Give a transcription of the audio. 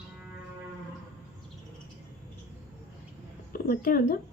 ಮತ್ತು ಒಂದು.